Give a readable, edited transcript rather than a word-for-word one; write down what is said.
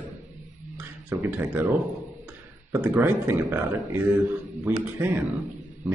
So we can take that off. But the great thing about it is we can